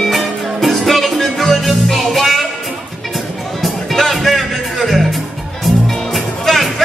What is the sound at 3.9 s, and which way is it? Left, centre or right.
Music, centre.